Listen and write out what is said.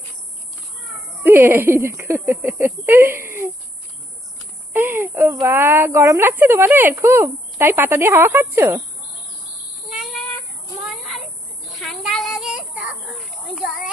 এই দেখো, ও বা, গরম লাগছে তোমাদের খুব, তাই পাতা দিয়ে হাওয়া খাচ্ছ? না না, মন ঠান্ডা লাগে তো জলে।